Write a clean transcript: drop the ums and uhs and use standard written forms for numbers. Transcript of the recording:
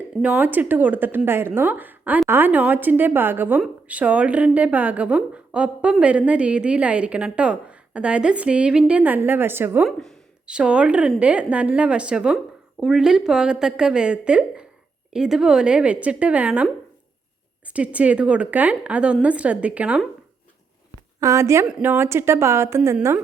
നോച്ചിട്ട് കൊടുത്തിട്ടുണ്ടായിരുന്നു. ആ നോച്ചിന്റെ ഭാഗവും ഷോൾഡറിന്റെ ഭാഗവും ഒപ്പം വരുന്ന രീതിയിലായിരിക്കണം കേട്ടോ. അതായത് സ്ലീവിന്റെ നല്ല വശവും ഷോൾഡറിന്റെ നല്ല വശവും ഉള്ളിൽ പോകത്തക്ക വിധത്തിൽ ഇതുപോലെ വെച്ചിട്ട് വേണം സ്റ്റിച്ച് ചെയ്ത് കൊടുക്കാൻ. അതൊന്ന് ശ്രദ്ധിക്കണം. ആദ്യം നോച്ചിട്ട ഭാഗത്തു നിന്നും